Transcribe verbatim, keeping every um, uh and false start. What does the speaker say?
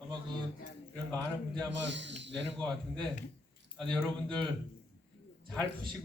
아마 그 이런 많은 문제 아마 내는 것 같은데 아, 여러분들 잘 푸시고.